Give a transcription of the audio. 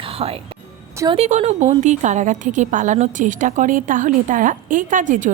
হয়। যদি কোনো বন্দি কারাগার থেকে পালানোর চেষ্টা করে, তাহলে তারা এই কাজের জন্য।